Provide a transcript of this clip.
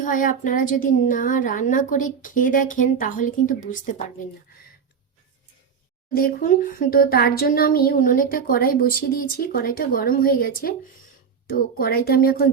হয় আপনারা যদি না রান্না করে খেয়ে দেখেন তাহলে কিন্তু বুঝতে পারবেন না। দেখুন, তো তার জন্য আমি উনুনে একটা কড়াই বসিয়ে দিয়েছি, কড়াইটা গরম হয়ে গেছে। তো কড়াইতে আমি এখন